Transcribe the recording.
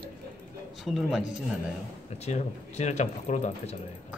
손으로 만지진 않아요. 진열장 밖으로도 안 빼잖아요.